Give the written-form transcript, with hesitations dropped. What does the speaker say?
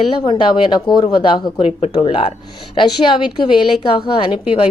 செல்ல வேண்டாம் என கோருவதாக குறிப்பிட்டுள்ளார். ரஷ்யாவிற்கு வேலைக்காக அனுப்பி.